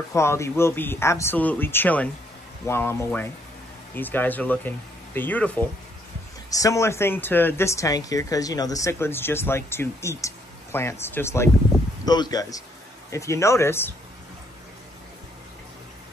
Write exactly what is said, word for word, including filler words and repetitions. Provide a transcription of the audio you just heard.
Quality will be absolutely chilling while I'm away. These guys are looking beautiful. Similar thing to this tank here, because, you know, the cichlids just like to eat plants, just like those guys. If you notice,